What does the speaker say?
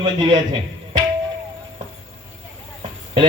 જીવ્યા છે. એટલે.